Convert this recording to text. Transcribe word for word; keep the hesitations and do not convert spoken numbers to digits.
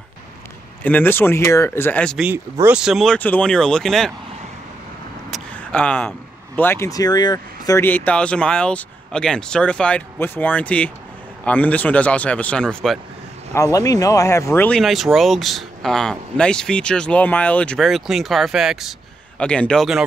And then this one here is a S V, real similar to the one you were looking at. Um, black interior, thirty-eight thousand miles. Again, certified with warranty. Um, and this one does also have a sunroof, but, uh, let me know. I have really nice Rogues, uh, nice features, low mileage, very clean Carfax. Again, Dogan over.